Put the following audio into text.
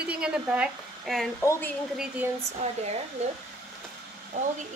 Sitting in the back, and all the ingredients are there. Look, all the